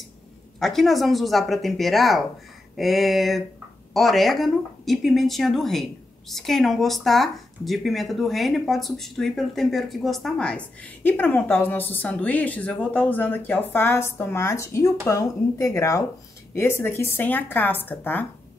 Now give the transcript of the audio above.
Aqui nós vamos usar para temperar, ó, orégano e pimentinha do reino. Se quem não gostar de pimenta do reino, pode substituir pelo tempero que gostar mais. E para montar os nossos sanduíches, eu vou estar usando aqui alface, tomate e o pão integral. Esse daqui sem a casca, tá?